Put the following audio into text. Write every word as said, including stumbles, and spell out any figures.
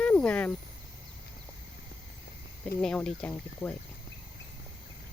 มงาม เป็นแนวดีจังพี่กล้วย